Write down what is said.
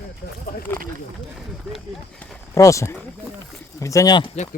Proszę. Do widzenia.